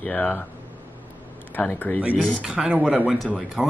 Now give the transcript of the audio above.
Yeah. Kind of crazy. Like, this is kind of what I went to like.